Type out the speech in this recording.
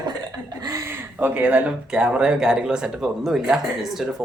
Okay, ഏതായാലും ക്യാമറയോ കാര്യങ്ങളോ സെറ്റപ്പോ ഒന്നുമില്ല, ജസ്റ്റ് ഒരു.